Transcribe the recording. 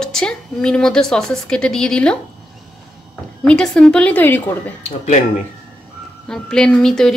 করছে, মির মধ্যে সসেস কেটে দিয়ে দিল। মিটা সিম্পলি তৈরি করবে, প্লেন মি। আর প্লেন মি তৈরি।